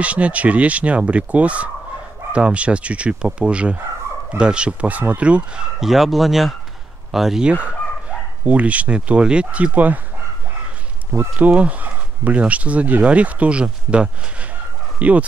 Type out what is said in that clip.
Вишня, черешня, абрикос. Там сейчас чуть-чуть попозже дальше посмотрю. Яблоня, орех, уличный туалет типа. Вот то. Блин, а что за дерево? Орех тоже, да. И вот.